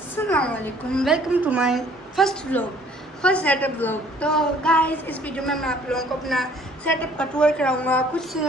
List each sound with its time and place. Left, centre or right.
0.1 s a woman's voice: centre